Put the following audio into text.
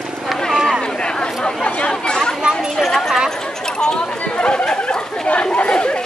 ค่ะ ด้านนี้เลยนะคะ